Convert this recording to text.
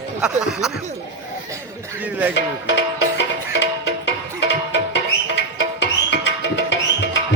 ಅಷ್ಟೇ, ಸಿಂಪಲ್.